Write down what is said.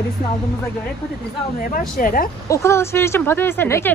Patatesini aldığımıza göre patatesi almaya başlayarak. Okul alışverişi için patatese ne gerek?